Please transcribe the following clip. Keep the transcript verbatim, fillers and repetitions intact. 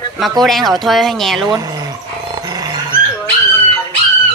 Mà cô đang ở thuê hay nhà luôn?